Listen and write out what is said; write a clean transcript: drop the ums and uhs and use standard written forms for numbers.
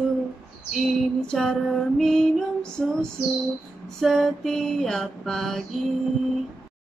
Ini cara minum susu setiap pagi.